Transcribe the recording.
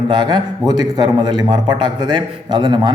ಅಂದಾಗ ಭೌತಿಕ ಕರ್ಮದಲ್ಲಿ ಮಾರ್ಪಾಟಾಗ್ತದೆ. ಅದನ್ನು.